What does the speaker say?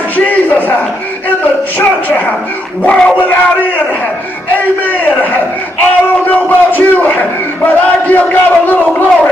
Jesus in the church, world without end. Amen. I don't know about you, but I give God a little glory.